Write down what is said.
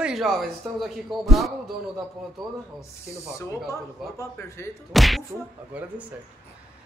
Aí, jovens, estamos aqui com o Brabo, o dono da porra toda. Ó, fiquei no vácuo, obrigado pelo vácuo. Opa, perfeito. Ufa. Agora deu certo.